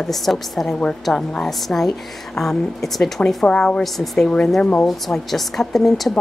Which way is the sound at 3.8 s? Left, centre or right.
Centre.